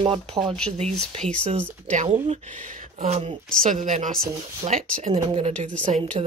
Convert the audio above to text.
ModPodge these pieces down so that they're nice and flat, and then I'm going to do the same to